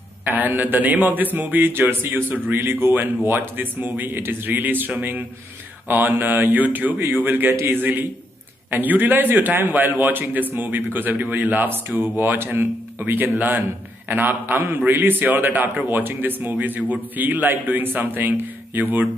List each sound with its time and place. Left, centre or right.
0.3 s a man's voice: right
2.6 s speech: right
3.3 s a man's voice: right